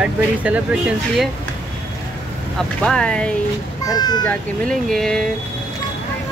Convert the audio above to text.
Cadbury celebration लिए। अब bye, घर को जाके मिलेंगे।